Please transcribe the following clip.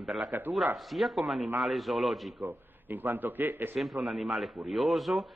Per la Catura sia come animale zoologico, in quanto che è sempre un animale curioso,